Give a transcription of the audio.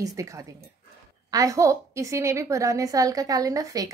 दिखा देंगे। I hope किसी ने भी पुराने साल का कैलेंडर फेंका।